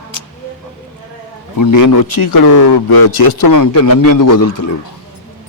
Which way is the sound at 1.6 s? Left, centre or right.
Left.